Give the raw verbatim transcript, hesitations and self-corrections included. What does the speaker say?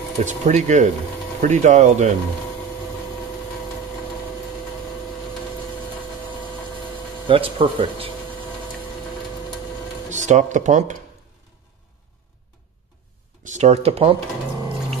It's pretty good, pretty dialed in. That's perfect. Stop the pump. Start the pump.